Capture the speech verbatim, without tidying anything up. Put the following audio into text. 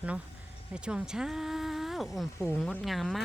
เนาะในช่วงเช้าองค์ปู่งดงามมาก